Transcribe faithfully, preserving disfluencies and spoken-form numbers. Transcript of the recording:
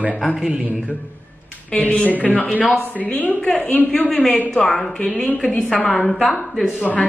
Anche il link. E il link, no, i nostri link. In più vi metto anche il link di Samantha, del suo canale.